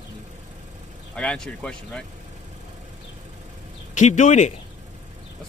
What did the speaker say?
I got to answer your question, right? Keep doing it. That's